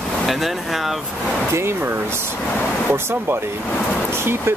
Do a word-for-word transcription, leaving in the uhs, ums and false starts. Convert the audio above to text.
And then have gamers or somebody keep it.